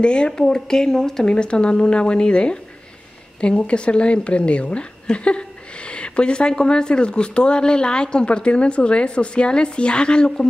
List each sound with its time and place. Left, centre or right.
0.0 s speech: centre